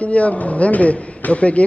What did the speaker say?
Queria vender. Eu peguei.